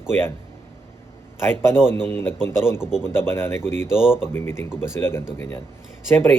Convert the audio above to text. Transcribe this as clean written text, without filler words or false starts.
Ko yan. Kahit pa noon, nung nagpunta ron, kung pupunta ba nanay ko dito, pag meeting ko ba sila, ganito, ganyan. Siyempre,